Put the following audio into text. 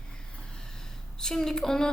Şimdi onu.